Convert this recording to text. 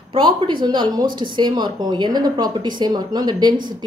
Properties வந்து almost சேமாக இருக்கும். எந்தெந்த ப்ராப்பர்ட்டி சேமாக இருக்கும்னா அந்த டென்சிட்டி.